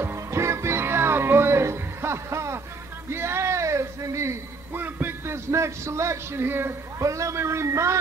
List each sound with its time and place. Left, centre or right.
0.0 s music: right
3.1 s speech: right
4.7 s speech: right
7.0 s speech: right